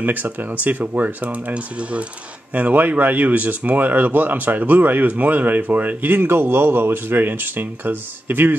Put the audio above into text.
Mix up in. Let's see if it works. I didn't see if it worked. And the white Ryu is just more, or the blue, I'm sorry, the blue Ryu is more than ready for it. He didn't go low though, which is very interesting, because if you